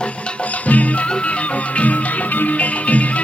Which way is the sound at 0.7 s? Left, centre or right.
Left.